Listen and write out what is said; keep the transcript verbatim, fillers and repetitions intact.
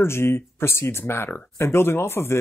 Energy precedes matter. And building off of this,